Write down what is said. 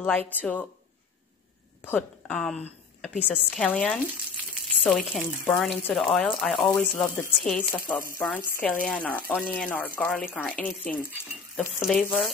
Like to put a piece of scallion so it can burn into the oil. I always love the taste of a burnt scallion or onion or garlic or anything. The flavor.